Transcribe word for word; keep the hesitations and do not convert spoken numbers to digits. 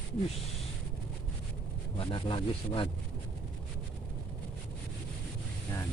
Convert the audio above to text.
Ush. Wadah lagi sobat.